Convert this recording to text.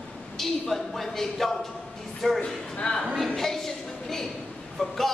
even when they don't deserve it. Be patient with me, for God.